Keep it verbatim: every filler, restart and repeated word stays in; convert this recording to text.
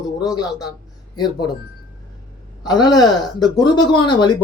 உறவுகளால் தான் ஏற்படும். அதனால் இந்த குரு பகவானை வழிப.